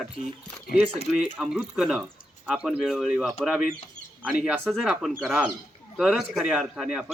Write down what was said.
हे सगळे अमृतकण आपण वेळोवेळी वापरावेत आणि हे असं जर आपण कराल तरच खऱ्या अर्थाने आपण.